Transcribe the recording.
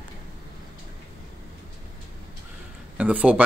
And the full